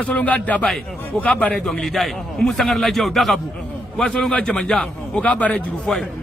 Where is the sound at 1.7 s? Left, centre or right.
Centre.